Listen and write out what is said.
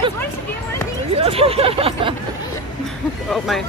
Oh, my.